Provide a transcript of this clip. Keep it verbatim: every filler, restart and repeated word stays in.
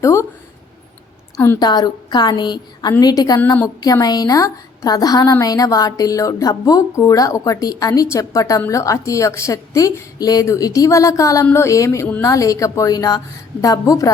ఉంటారు. కానీ అన్నిటికన్నా ముఖ్యమైన, ప్రధానమైన వాటిల్లో డబ్బు కూడా ఒకటి అని చెప్పటంలో అతిశయోక్తి లేదు. ఇటీవల కాలంలో ఏమి ఉన్నా లేకపోయినా డబ్బు.